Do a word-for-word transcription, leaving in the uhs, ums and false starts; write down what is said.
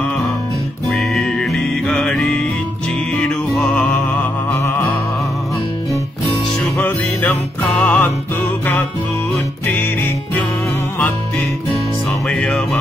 വേളി കഴിച്ചിടുവാ. ശുഭദിനം കാത്തു കാത്തുറ്റിരിക്കും മധ്യേ സമയം.